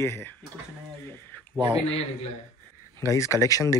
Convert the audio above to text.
ये है। ये कुछ नया ही है। वाह। ये भी नया निकला है। Guys collection.